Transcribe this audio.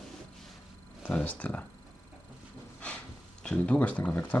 To jest tyle. Czyli długość tego wektora.